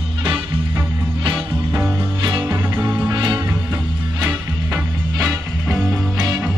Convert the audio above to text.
(no speech)